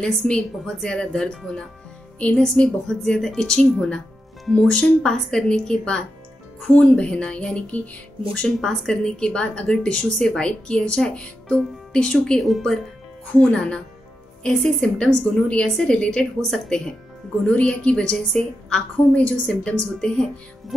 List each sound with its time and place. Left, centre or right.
0.0 s a woman's voice: centre
2.1 s a woman's voice: left
2.4 s a woman's voice: centre
4.6 s speech: left
5.0 s a woman's voice: centre; by 8.5 s left
8.5 s a woman's voice: centre
12.4 s speech: centre
13.4 s speech: left
14.8 s a woman's voice: centre
17.4 s speech: left